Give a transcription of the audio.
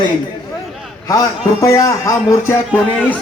जाईल. कृपया हा मोर्चा कोणीही.